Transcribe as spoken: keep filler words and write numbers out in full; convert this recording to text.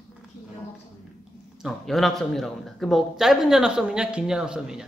어, 연합섬유라고 합니다. 그 뭐 짧은 연합섬유냐 긴 연합섬유냐.